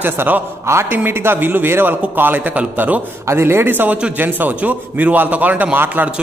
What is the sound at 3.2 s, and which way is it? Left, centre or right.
A woman's voice, right.